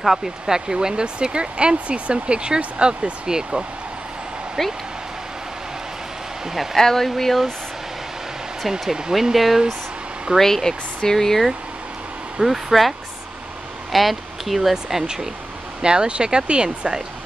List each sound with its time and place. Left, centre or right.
0.0 s speech: centre
4.6 s speech: centre
6.4 s speech: centre
6.8 s speech: centre
8.6 s speech: centre
10.3 s speech: centre
12.4 s speech: centre
13.9 s speech: centre
15.8 s speech: right